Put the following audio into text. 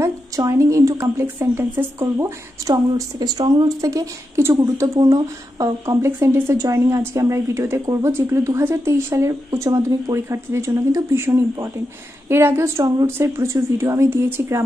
Joining into complex sentences করব strong roots থেকে। Strong roots থেকে কিছু গুরুত্বপূর্ণ কমপ্লেক্স সেন্টেন্সের জয়নিং আজকে আমরা এই ভিডিওতে করব, যেগুলো 2023 সালের উচ্চ মাধ্যমিক পরীক্ষার্থীদের জন্য কিন্তু ভীষণ ইম্পর্টেন্ট। এর আগেও স্ট্রং রুটসের প্রচুর ভিডিও আমি দিয়েছি।